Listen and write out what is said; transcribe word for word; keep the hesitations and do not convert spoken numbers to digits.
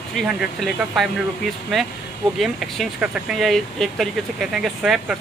Three hundred से लेकर five hundred rupees में वो गेम एक्सचेंज कर सकते हैं या एक तरीके से कहते हैं कि स्वैप कर।